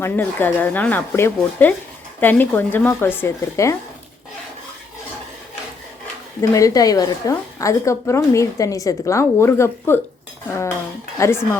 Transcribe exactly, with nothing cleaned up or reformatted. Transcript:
மண் இருக்காது. அதனால் நான் அப்படியே போட்டு தண்ணி கொஞ்சமாக கொஞ்சம் சேர்த்துருக்கேன். இது மெல்ட் ஆகி வரட்டும். அதுக்கப்புறம் மீதி தண்ணி சேர்த்துக்கலாம். ஒரு கப்பு அரிசி மாவு.